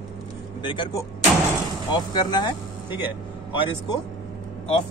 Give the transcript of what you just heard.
Breaker को of करना है, ठीक है, और इसको ऑफ।